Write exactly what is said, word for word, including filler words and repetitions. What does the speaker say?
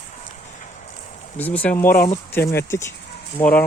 Biz bu sene mor armut temin ettik. Mor armut.